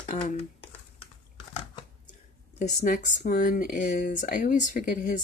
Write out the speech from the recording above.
This next one is, I always forget his